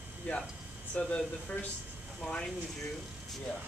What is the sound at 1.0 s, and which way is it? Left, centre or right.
Speech, centre.